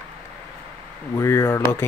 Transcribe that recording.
We are looking.